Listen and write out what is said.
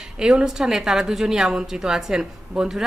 এই অনুষ্ঠানে তারা দুজনই আমন্ত্রিত আছেন। বন্ধুরা।